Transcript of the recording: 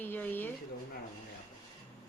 જોઈએ. તો ઉનાળામાં હોય આપણે.